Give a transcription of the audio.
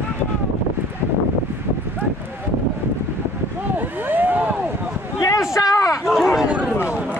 Pierwsza!